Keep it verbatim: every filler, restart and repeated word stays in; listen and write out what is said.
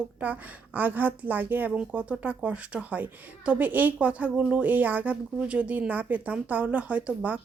আঘাত লাগে এবং কতটা কষ্ট হয়। তবে এই কথাগুলো, এই আঘাতগুলো যদি না পেতাম তাহলে হয়তো বা।